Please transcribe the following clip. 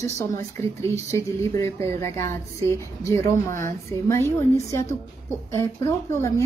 Sono scrittrice di libri per ragazzi, di romanzi, ma io ho iniziato proprio la mia